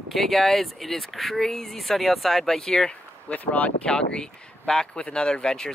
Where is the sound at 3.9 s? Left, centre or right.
Centre.